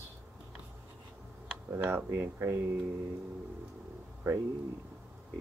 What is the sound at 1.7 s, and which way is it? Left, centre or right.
Speech, right.